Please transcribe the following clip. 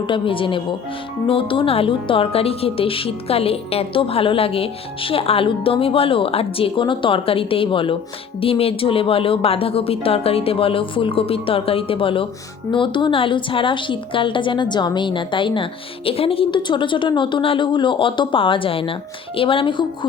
আলুটা ভেজে নেব। নতুন আলুর তরকারি খেতে শীতকালে এত ভালো লাগে, সে আলুর দমই বলো আর যে কোনো তরকারিতেই বলো, ডিমের ঝোলে বলো, বাঁধাকপির তরকারিতে বলো, ফুলকপির তরকারিতে বলো, নতুন আলু ছাড়া শীতকালটা যেন জমেই না, তাই না? এখানে কিন্তু ছোট ছোট নতুন আলুগুলো অত পাওয়া যায় না। এবার আমি খুব